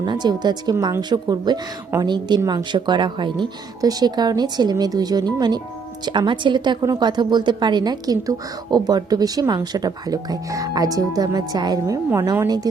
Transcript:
না, যেহেতু আজকে মাংস করবে, অনেক দিন মাংস করা হয়নি, তো সে কারণে ছেলে মেয়ে দুজনই, মানে আমার ছেলে তো এখনও কথা বলতে পারে না, কিন্তু ও বড্ড বেশি মাংসটা ভালো খায়। আর যেহেতু আমার জায়ের মেয়ে মনা অনেক দিন।